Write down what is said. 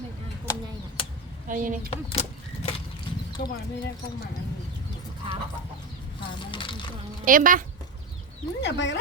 เอาอยู่นี่ ก็มาไม่ได้ก็มา ขาม เอ็มปะ อย่าไปก็ได้.